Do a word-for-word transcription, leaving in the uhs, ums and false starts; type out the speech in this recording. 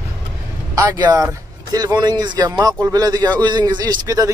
Agar telefoningizga ma'qul bo'ladigan, o'zingiz eshitib ketadigan.